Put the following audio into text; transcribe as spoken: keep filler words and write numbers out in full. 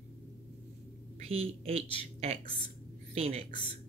P H X, Phoenix.